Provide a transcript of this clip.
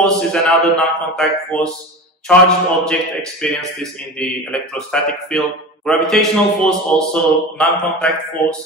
Force is another non-contact force. Charged object experience this in the electrostatic field. Gravitational force also non-contact force.